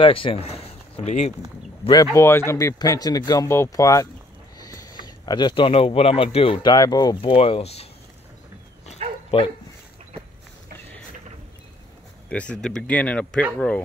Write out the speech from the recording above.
Section. The red boy's gonna be pinching the gumbo pot. I just don't know what I'm gonna do, Dybo or Boils. But this is the beginning of pit row.